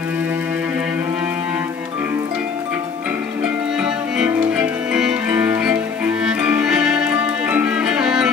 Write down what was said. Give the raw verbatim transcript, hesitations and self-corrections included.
(no speech)